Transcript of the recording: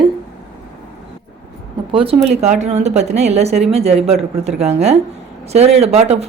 இந்த போச்சம்பள்ளி காட்டன் வந்து பார்த்தீங்கன்னா எல்லா சேரீயுமே ஜரி பார்டர் கொடுத்துருக்காங்க. சேரீயோட பாட்டம்.